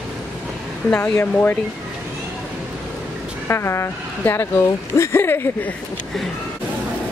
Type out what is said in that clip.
Now you're Morty. Uh-uh. Gotta go.